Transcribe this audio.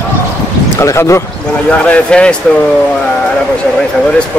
Alejandro. Bueno, yo agradecer esto a los organizadores.